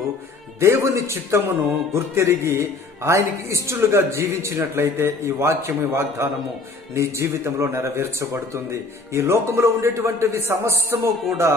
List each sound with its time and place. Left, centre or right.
0.6 s speech: right